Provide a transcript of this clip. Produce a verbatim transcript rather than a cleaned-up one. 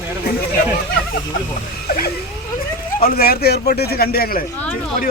അവള് നേരത്തെ എയർപോർട്ടിൽ വെച്ച് കണ്ടു ഞങ്ങള്. ഓടി.